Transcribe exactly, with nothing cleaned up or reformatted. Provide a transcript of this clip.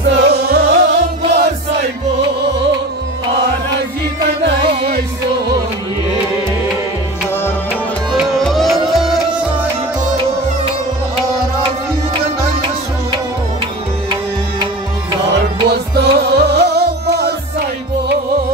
Zar.